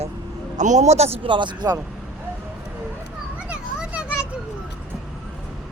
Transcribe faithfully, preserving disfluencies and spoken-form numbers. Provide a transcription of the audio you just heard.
Mohammad Asifur Asifur.